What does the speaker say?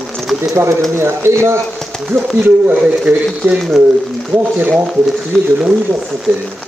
Le départ est donné à Emma Vurpillot avec Ikem du Grand Quéran pour l'étrier de Longwy-Morfontaine.